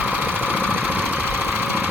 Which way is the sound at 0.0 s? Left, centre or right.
Right.